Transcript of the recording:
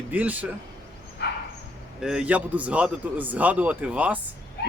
Більше я буду згадувати вас.